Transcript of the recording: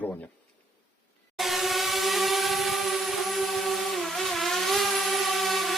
Дроні.